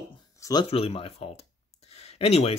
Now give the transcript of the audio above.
So that's really my fault. Anyway,